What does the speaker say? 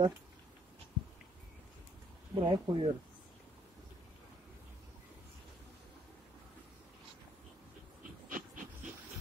Buraya koyuyorum.